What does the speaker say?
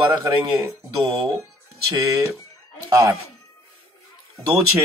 दोबारा करेंगे 2 6 8, 2 6।